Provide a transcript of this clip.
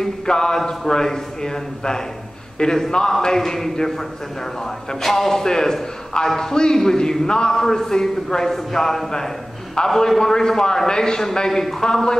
God's grace in vain. It has not made any difference in their life. And Paul says, I plead with you not to receive the grace of God in vain. I believe one reason why our nation may be crumbling